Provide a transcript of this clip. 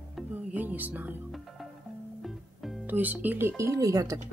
Ну, я не знаю. То есть или-или, я так